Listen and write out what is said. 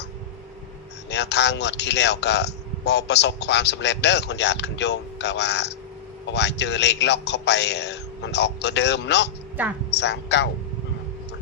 แนวทางงวดที่แล้วก็บ่ประสบความสำเร็จเด้อคุณญาติคุณโยม ก็ว่า เพราะว่าเจอเลขล็อกเข้าไป มันออกตัวเดิมเนาะ จ้ะ 39 มัน